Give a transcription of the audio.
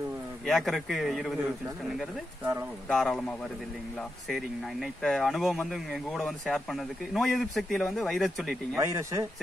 ஏக்கருக்கு 20-25 டன்னுங்கிறது தாராளமா வருது இல்லைங்களா? சரிங்கண்ணா, இன்னைத்த அனுபவம் வந்து எங்க கூட வந்து ஷேர் பண்ணதுக்கு. நோய் எதிர்ப்பு சக்தியில வந்து வைரஸ் சொல்லிட்டீங்க. வைரஸ்.